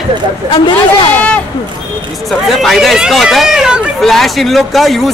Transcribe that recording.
अंधेरे से आया। सबसे फायदा इसका होता है, फ्लैश इन लोग का यूज।